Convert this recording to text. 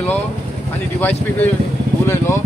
आनी DYSP उलयलो.